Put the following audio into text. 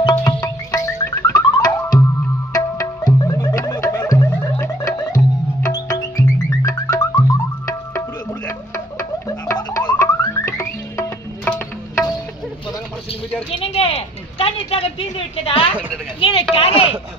என்னங்க தண்ணி தாகம் தீர்ந்து விட்டதா? எனக்காக.